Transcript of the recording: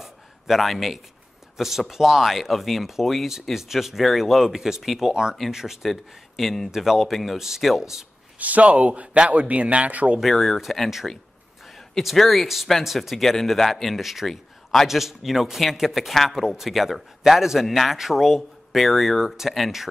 That I make. The supply of the employees is just very low because people aren't interested in developing those skills. So that would be a natural barrier to entry. It's very expensive to get into that industry. I just can't get the capital together. That is a natural barrier to entry.